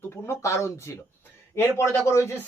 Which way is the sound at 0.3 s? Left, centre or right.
Left.